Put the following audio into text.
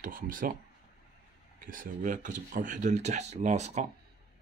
5 كيساوي، كتبقى وحدة لتحت لاصقة.